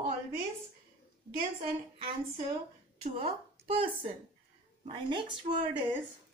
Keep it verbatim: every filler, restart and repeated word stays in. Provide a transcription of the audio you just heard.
Always gives an answer to a person. My next word is.